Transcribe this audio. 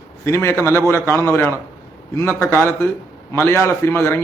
സിനിമയൊക്കെ നല്ലപോലെ കാണുന്നവരാണ്. ഇന്നത്തെ കാലത്ത് മലയാള സിനിമ ഇറങ്ങി.